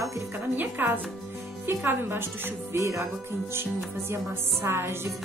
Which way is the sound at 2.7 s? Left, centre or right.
Right.